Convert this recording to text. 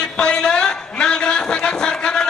पहिलं नांगरा सगळं सरकारनं.